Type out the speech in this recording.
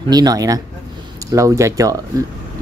นิดหน่อยนะ เราอย่าเจาะ